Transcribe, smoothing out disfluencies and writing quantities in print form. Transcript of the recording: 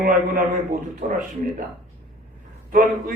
알고 난 후에 모두 떠났습니다. 또한.